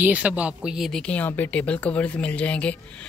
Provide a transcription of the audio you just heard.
ये सब आपको ये देखें यहाँ पे टेबल कवर्स मिल जाएंगे।